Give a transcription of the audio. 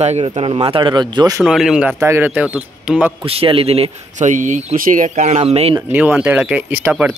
ಆಗಿರುತ್ತೆ. ನಾನು ಮಾತಾಡಿರೋ ಜೋಶು ನೋಡಿ ನಿಮ್ಗೆ ಅರ್ಥ ಆಗಿರುತ್ತೆ. ಇವತ್ತು ತುಂಬ ಖುಷಿಯಲ್ಲಿದ್ದೀನಿ. ಸೊ ಈ ಖುಷಿಗೆ ಕಾರಣ ಮೇಯ್ನ್ ನೀವು ಅಂತ ಹೇಳೋಕ್ಕೆ ಇಷ್ಟಪಡ್ತೀನಿ.